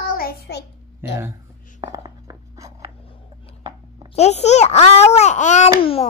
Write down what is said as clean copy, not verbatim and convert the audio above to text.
Yeah. This is our animal.